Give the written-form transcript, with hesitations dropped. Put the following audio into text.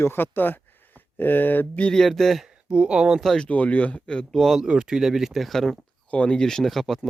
Yok. Hatta bir yerde bu avantaj da oluyor. Doğal örtüyle birlikte karın kovanın girişini kapatma.